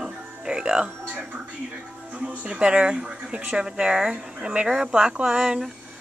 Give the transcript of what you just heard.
There you go. Get a better picture of it there. I made her a black one.